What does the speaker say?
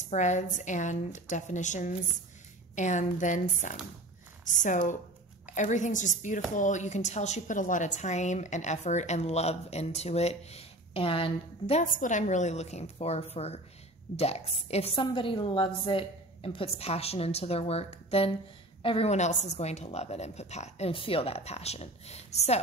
Spreads and definitions and then some. So everything's just beautiful. You can tell she put a lot of time and effort and love into it. And that's what I'm really looking for for decks. If somebody loves it and puts passion into their work, then everyone else is going to love it and feel that passion. So.